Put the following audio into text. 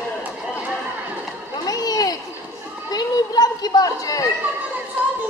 Dominik! Pilnuj bramki bardziej!